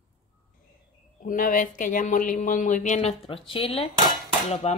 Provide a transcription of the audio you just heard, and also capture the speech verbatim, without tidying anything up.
Una vez que ya molimos muy bien nuestro chile, lo vamos